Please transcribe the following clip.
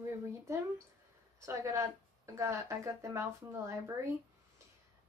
Reread them. So I got them out from the library.